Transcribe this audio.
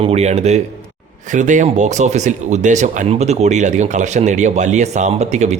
കൂടിയാണിത്. ഹൃദയം ബോക്സ് ഓഫീസിൽ ഉദ്ദേശം 50 കോടിയിലധികം കളക്ഷൻ നേടിയ വലിയ സാമ്പത്തിക.